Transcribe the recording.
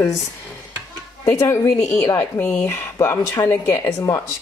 Because they don't really eat like me, but I'm trying to get as much